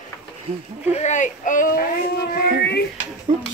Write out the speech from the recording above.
Right, oh, Lori.